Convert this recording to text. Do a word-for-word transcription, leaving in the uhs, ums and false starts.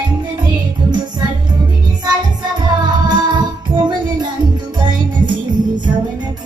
දේදුණු සලුරු විනි සලසලා. කොමල ලන්දු ගයන සින්දු සවන.